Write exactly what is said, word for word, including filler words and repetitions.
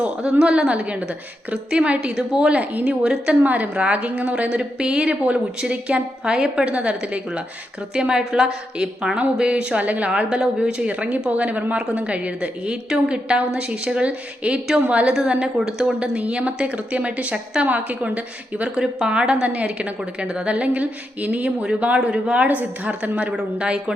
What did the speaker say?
അതൊന്നുമല്ല നൽകേണ്ടത്. കൃത്യമായിട്ട് ഇതുപോലെ ഇനി ഒരുത്തന്മാരും റാഗിംഗ് എന്ന് പറയുന്ന ഒരു പേര് പോലും ഉച്ചരിക്കാൻ ഭയപ്പെടുന്ന തരത്തിലേക്കുള്ള കൃത്യമായിട്ടുള്ള ഈ പണം ഉപയോഗിച്ചോ അല്ലെങ്കിൽ ആൾബലം ഉപയോഗിച്ചോ ഇറങ്ങിപ്പോകാൻ ഇവന്മാർക്കൊന്നും കഴിയരുത്. ഏറ്റവും കിട്ടാവുന്ന ശിക്ഷകളിൽ ഏറ്റവും വലുത് തന്നെ കൊടുത്തുകൊണ്ട് നിയമത്തെ കൃത്യമായിട്ട് ശക്തമാക്കിക്കൊണ്ട് ഇവർക്കൊരു പാഠം തന്നെ ആയിരിക്കണം കൊടുക്കേണ്ടത്. അതല്ലെങ്കിൽ ഇനിയും ഒരുപാട് ഒരുപാട് സിദ്ധാർത്ഥന്മാർ ഇവിടെ ഉണ്ടായിക്കൊണ്ട്.